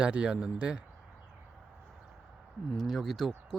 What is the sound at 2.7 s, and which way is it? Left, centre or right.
Speech, centre.